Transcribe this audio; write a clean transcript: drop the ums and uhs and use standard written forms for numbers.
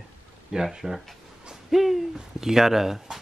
Yeah, sure. You got to.